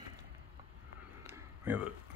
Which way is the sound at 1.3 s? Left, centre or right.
Centre.